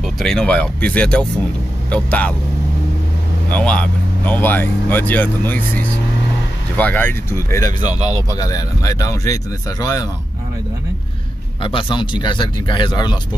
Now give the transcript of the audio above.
O trem não vai, ó. Pisei até o fundo, até o talo. Não abre, não vai, não adianta, não insiste. Devagar de tudo. Aí, Davizão, dá um alô pra galera. Vai dar um jeito nessa joia ou não? Ah, vai dar, né? Vai passar um Tincar, será que o Tincar resolve o nosso